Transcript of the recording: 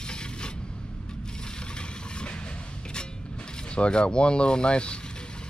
So I got one little nice